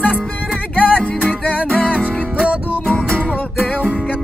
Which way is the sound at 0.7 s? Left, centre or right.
Left.